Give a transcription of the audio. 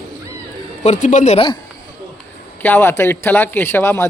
वरती बंद आहे ना? क्या बात आहे. विठ्ठला केशवा.